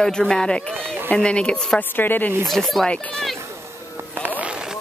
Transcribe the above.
Dramatic. And then he gets frustrated and he's just like.